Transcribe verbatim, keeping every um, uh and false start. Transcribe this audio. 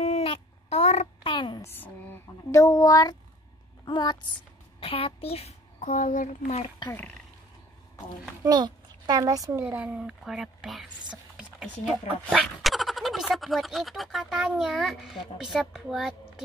Connector pens. Oh, The world most creative color marker. Oh. Nih, tambah sembilan quarter. Isinya berapa? Ini bisa buat itu katanya. Buat apa? Bisa buat.